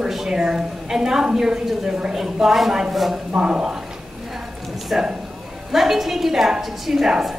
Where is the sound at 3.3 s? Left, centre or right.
Centre.